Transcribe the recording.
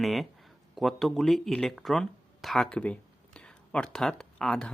কতগুলি ইলেকট্রন থাকবে, অর্থাৎ আধান।